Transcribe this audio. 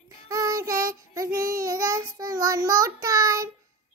Okay, one more time.